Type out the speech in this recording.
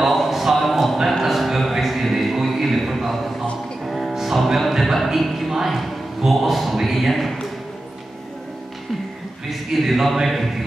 Samuel måte, da spør prest Eli, og Eli fortalte ham: "Samuel, det var ikke meg. Gå og sove igjen." Prest Eli la merke til.